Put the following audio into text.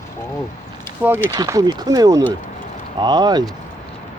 수확의 기쁨이 크네, 오늘. 아.